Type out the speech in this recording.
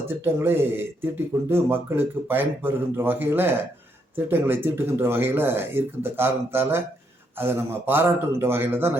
திட்டங்களை தீட்டிக்கொண்டு மக்களுக்கு பயன்பெறுகின்ற வகையில் திட்டங்களை தீட்டுகின்ற வகையில் இருக்கின்ற காரணத்தால் அதை நம்ம பாராட்டுகின்ற வகையில் தான்.